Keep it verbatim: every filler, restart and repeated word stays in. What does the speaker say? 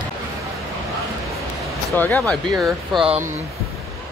So I got my beer from